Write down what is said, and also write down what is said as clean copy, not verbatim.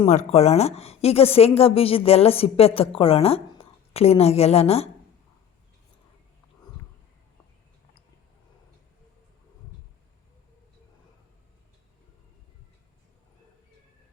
ಮಾಡ್ಕೊಳ್ಳೋಣ. ಈಗ ಶೇಂಗಾ ಬೀಜದ್ದೆಲ್ಲ ಸಿಪ್ಪೆ ತಕ್ಕೊಳ್ಳೋಣ ಕ್ಲೀನಾಗಿ ಎಲ್ಲನ.